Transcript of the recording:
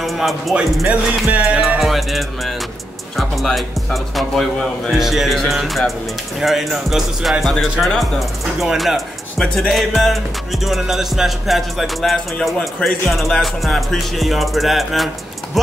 With my boy Millie, man. You know how it is, man. Drop a like. Shout out to my boy Will, man. Appreciate it, man. You for having me. You already know. Go subscribe. About to go turn up, though. We going up. But today, man, we doing another Smash or Pass just like the last one. Y'all went crazy on the last one. I appreciate y'all for that, man.